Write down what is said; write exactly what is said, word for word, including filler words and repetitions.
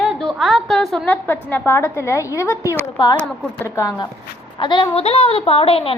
துஆக்கள் சுன்னத் பற்றின பாடத்தில் இருபத்தி ஒரு பாடம் நமக்கு கொடுத்துருக்காங்க. அதில் முதலாவது பாடம் என்ன?